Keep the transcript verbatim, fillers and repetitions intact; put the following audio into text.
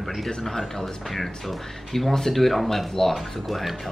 But he doesn't know how to tell his parents, so he wants to do it on my vlog. So go ahead, tell.